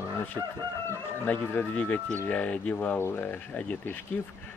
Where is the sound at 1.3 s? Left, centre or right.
Centre.